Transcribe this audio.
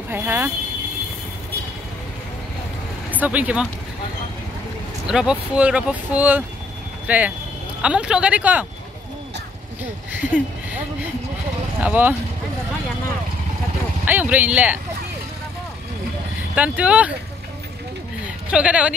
Phai ha. Shopping khemo. Robo full, robo full. Tre. Amung phnuh gari ko. Abo. Ayong broi le. Tantu. Phnuh gari.